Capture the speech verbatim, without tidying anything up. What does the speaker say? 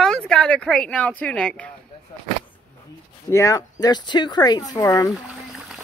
Phone's got a crate now too, Nick. Yeah, there's two crates for him.